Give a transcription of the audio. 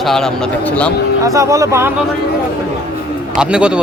ষাঁড় আমরা দেখছিলাম। আচ্ছা, বলে 52। আপনি কত?